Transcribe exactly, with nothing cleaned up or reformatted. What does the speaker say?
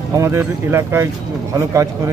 আমাদের এলাকায় ভালো কাজ করে।